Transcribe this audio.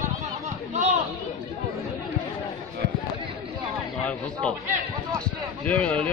هاي غلطة.